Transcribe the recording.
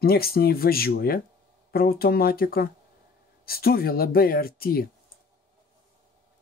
Nieks neįvažiuoja pro automatiką, stovi labai arti.